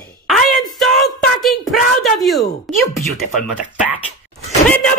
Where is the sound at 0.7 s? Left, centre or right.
Centre.